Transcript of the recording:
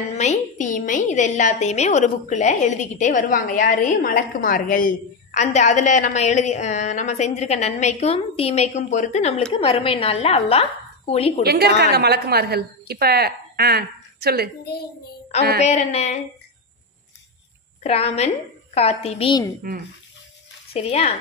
நன்மை தீமை இது எல்லாத்தையுமே ஒரு புக்கில் எழுதிக்கிட்டே வருவாங்க. யாரு? மலக்குமார்கள். அந்த அதில் நம்ம எழுதி நம்ம செஞ்சிருக்க நன்மைக்கும் தீமைக்கும் பொறுத்து நம்மளுக்கு மறுமை நாளில் அல்லாஹ் கூலி கொடுப்பான். எங்க இருக்காங்க மலக்குமார்கள் இப்ப? சொல்லு. அவங்க பேர் என்ன? கிராமன் காத்திபீன். சரியா?